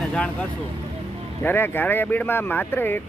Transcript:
જાણ કરશું. જ્યારે કાળિયાબીડમાં માત્ર એક